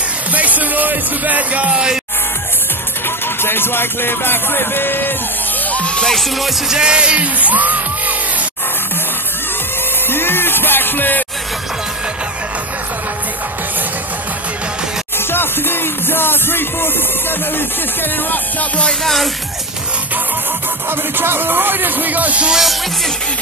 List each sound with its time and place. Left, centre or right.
0.3 s music: right
3.4 s speech: left
5.7 s music: left
6.0 s music: centre
6.7 s music: centre; by 7.8 s right
10.0 s music: left
15.1 s music: left
18.3 s music: left
18.9 s music: centre
20.9 s speech: right
22.5 s music: centre